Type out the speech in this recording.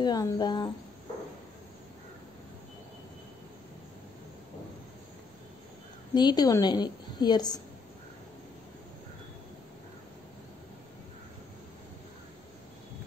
ఉందా? నీట్గా ఉన్నాయి ఇయర్స్.